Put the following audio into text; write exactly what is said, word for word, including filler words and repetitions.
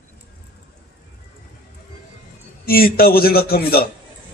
있다고 생각합니다.